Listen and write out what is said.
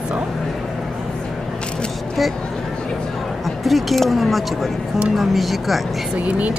そして、アプリケ用の待ち針、こんな短い。 So you need